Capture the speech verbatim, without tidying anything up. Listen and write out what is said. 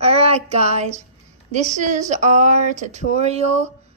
Alright guys, this is our tutorial.